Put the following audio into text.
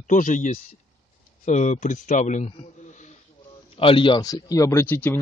Тоже есть представлен альянс. И обратите внимание,